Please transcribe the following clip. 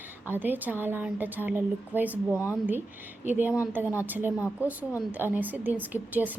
అదే చాలా అంటే చాలా లుక్ వైజ్ బాగుంది. ఇదేమో అంతగా నచ్చలే మాకు. సో అనేసి దీన్ని స్కిప్ చేసి.